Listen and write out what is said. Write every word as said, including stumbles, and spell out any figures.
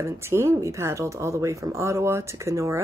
Seventeen, we paddled all the way from Ottawa to Kenora.